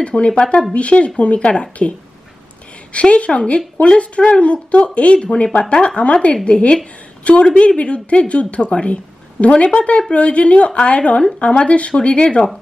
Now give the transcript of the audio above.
ধনেপাতা বিশেষ ভূমিকা রাখে। সেই সঙ্গে কোলেস্টেরল মুক্ত এই ধনেপাতা আমাদের দেহের চর্বির বিরুদ্ধে যুদ্ধ করে। ধনেপাতায় প্রয়োজনীয় আয়রন আমাদের শরীরের রক্ত।